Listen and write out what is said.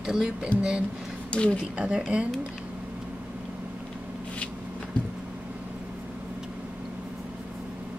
The loop and then glue the other end.